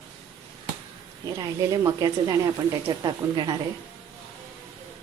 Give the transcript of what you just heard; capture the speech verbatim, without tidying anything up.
हे राहिलेले मक्याचे दाणे आपण त्याच्यात टाकून घेणार आहे.